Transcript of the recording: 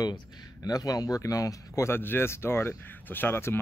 And that's what I'm working on. Of course, I just started, so shout out to my